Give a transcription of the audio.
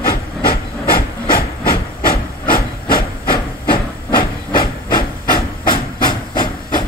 (no speech)